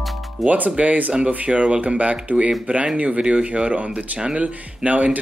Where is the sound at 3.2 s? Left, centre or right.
Right.